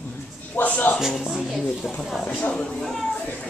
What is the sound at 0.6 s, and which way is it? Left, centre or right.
Speech, left.